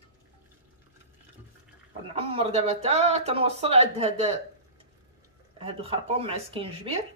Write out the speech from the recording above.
غنعمر دابا حتى تنوصل عند هاد الخرقوم مع سكينجبير.